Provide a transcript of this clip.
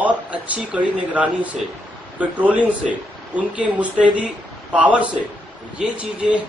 और अच्छी कड़ी निगरानी से, पेट्रोलिंग से, उनके मुस्तैदी पावर से ये चीजें।